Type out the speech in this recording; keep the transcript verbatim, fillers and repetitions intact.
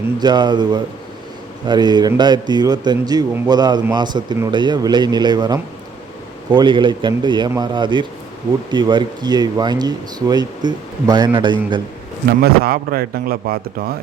அஞ்சாவது சாரி ரெண்டாயிரத்தி இருபத்தஞ்சி ஒம்போதாவது மாதத்தினுடைய விலை நிலவரம். போலிகளை கண்டு ஏமாறாதீர். ஊட்டி வர்க்கியை வாங்கி சுவைத்து பயனடையுங்கள். நம்ம சாப்பிட்ற ஐட்டங்களை பார்த்துட்டோம்.